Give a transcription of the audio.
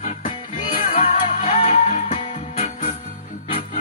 Here I am.